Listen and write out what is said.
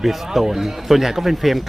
Bridgestone ส่วนใหญ่ก็เป็นเฟรม